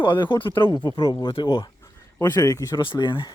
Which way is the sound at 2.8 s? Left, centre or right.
Left.